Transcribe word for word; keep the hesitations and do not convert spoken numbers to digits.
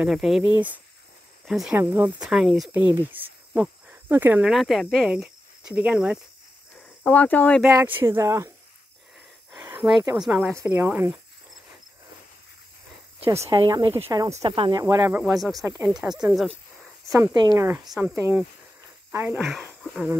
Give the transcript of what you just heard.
Their babies. Because they have little tiny babies. Well, look at them. They're not that big to begin with. I walked all the way back to the lake. That was my last video. And just heading up, making sure I don't step on that, whatever it was. Looks like intestines of something or something. I don't, I don't